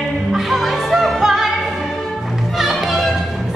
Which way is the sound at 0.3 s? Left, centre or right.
Centre.